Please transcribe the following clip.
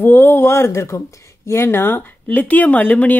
ஓவாக இருந்திருக்கும். ஏன்னா lithium aluminium.